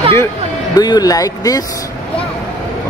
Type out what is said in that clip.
Do you like this? Yeah.